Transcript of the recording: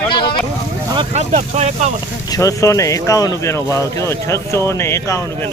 651 રૂપિયાનો ભાવ થયો, 651 રૂપિયાનો.